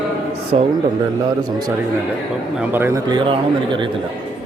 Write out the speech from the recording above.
സൗണ്ടുണ്ട്, എല്ലാവരും സംസാരിക്കുന്നുണ്ട്. അപ്പം ഞാൻ പറയുന്നത് ക്ലിയർ ആണോ എന്ന് എനിക്കറിയത്തില്ല.